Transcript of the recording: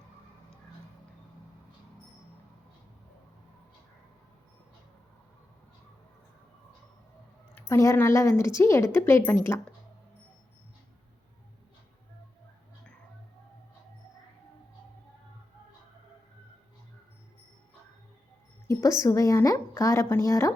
பணியாரம் நல்லா வெந்துருச்சு. எடுத்து பிளேட் பண்ணிக்கலாம். இப்போ சுவையான கார பணியாரம்.